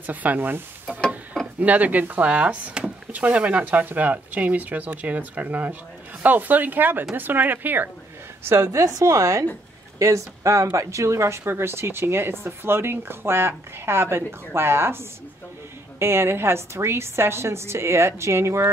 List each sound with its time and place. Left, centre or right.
0.0 s speech: right
1.6 s speech: right
8.5 s a woman's voice: right